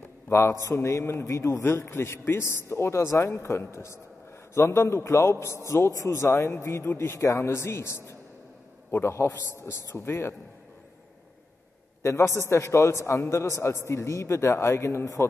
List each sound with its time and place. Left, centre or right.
0.3 s a man's voice: left
0.7 s speech: left
1.6 s speech: left
5.7 s speech: left
12.0 s speech: left